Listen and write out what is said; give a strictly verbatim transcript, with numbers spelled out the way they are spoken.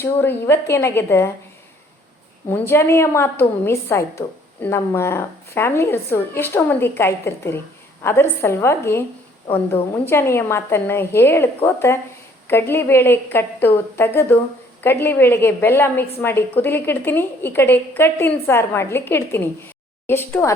ಚೂರು ಇವತ್ತೇನಾಗ್ಯದ, ಮುಂಜಾನೆಯ ಮಾತು ಮಿಸ್ ಆಯಿತು. ನಮ್ಮ ಫ್ಯಾಮ್ಲಿಯರ್ಸು ಎಷ್ಟೋ ಮಂದಿ ಕಾಯ್ತಿರ್ತೀರಿ. ಅದರ ಸಲುವಾಗಿ ಒಂದು ಮುಂಜಾನೆಯ ಮಾತನ್ನು ಹೇಳ್ಕೋತ ಕಡ್ಲಿಬೇಳೆ ಕಟ್ಟು ತೆಗೆದು ಕಡ್ಲಿಬೇಳೆಗೆ ಬೆಲ್ಲ ಮಿಕ್ಸ್ ಮಾಡಿ ಕುದಿಲಿಕ್ಕೆ ಇಡ್ತೀನಿ. ಈ ಕಡೆ ಕಟ್ಟಿನ ಸಾರು ಮಾಡ್ಲಿಕ್ಕೆ ಇಡ್ತೀನಿ. ಎಷ್ಟು.